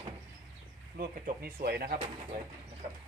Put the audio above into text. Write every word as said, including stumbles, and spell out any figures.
รูปกระจกนี่สวยนะครับผมสวยนะครับ